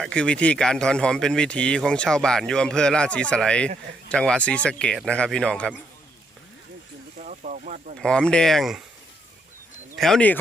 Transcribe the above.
คือวิธีการถอนหอมเป็นวิถีของชาวบ้านอยู่อำเภอราศีสไลยจังหวัดศรีสะเกษนะครับ พี่น้องครับ หอมแดง แถวนี้